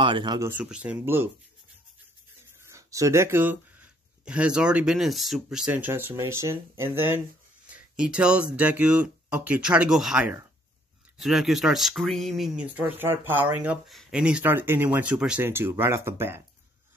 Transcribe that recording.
And how go Super Saiyan Blue. So Deku has already been in Super Saiyan transformation, and then he tells Deku, okay, try to go higher. So Deku starts screaming and starts powering up, and he went Super Saiyan 2 right off the bat.